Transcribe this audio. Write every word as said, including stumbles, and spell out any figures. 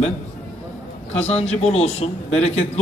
Kazancı bol olsun, bereketli.